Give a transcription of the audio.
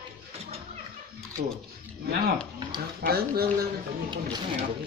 โอ้ ยังเหรอ ยัง ยัง ยัง